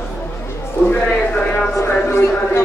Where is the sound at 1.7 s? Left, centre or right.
Left.